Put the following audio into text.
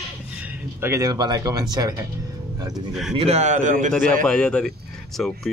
Oke, jangan lupa like, comment, share ya. Nah, ini udah tadi apa aja tadi? Shopee.